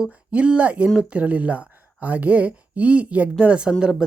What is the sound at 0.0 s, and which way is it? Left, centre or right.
Speech, right.